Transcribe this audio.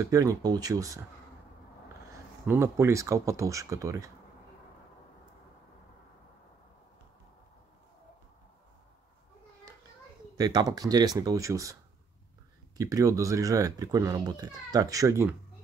Соперник получился. Ну, на поле искал потолще который. Да и тапок интересный получился. Киприот дозаряжает, прикольно работает. Так, еще один.